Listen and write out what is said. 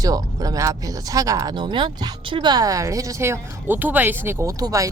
그러면 앞에서 차가 안 오면 자, 출발해 주세요. 오토바이 있으니까 오토바이.